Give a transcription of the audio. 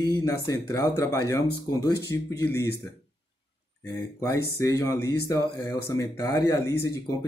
Na central trabalhamos com dois tipos de lista, quais sejam a lista orçamentária e a lista de compra.